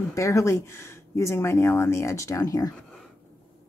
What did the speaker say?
Barely using my nail on the edge down here.